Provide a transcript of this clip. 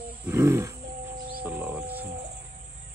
Sallallahu alaihi wasallam.